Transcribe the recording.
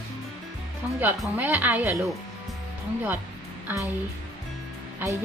ทองหยอดของแม่ไอเหรอลูก ทองหยอดไอ ไอ